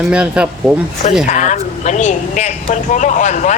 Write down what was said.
แม่นครับผม เพิ่น นี่หา ถามบัดนี้แม่เพิ่นโทรมาอ่อนวอ